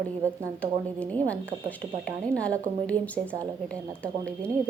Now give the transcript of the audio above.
ಇವತ್ತು ನಾನು ತೊಗೊಂಡಿದ್ದೀನಿ 1 ಕಪ್ಪಷ್ಟು ಬಟಾಣಿ, 4 ಮೀಡಿಯಮ್ ಸೈಜ್ ಆಲೂಗೆಡ್ಡೆಯನ್ನು ತೊಗೊಂಡಿದ್ದೀನಿ.